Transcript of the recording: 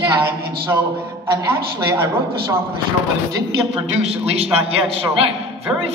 Time, and actually, I wrote the song for the show, but it didn't get produced, at least not yet. So, Right. Very.